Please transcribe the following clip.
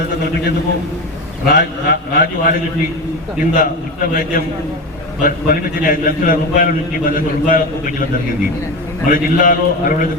కల్పించేందుకు రాజీవ్ ఆరోగ్యశ్రీ కింద ఉచిత వైద్యం పరిమితిని 5 లక్షల రూపాయల నుంచి 10 లక్షల రూపాయలకు పెంచడం జరిగింది. మన జిల్లాలో 60